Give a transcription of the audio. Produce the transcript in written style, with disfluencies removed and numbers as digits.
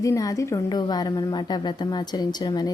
ఇది నాది రెండో వారం అనమాట వ్రతం ఆచరించడం అనేది.